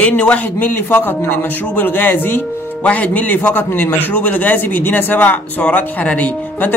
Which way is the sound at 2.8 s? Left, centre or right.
Left.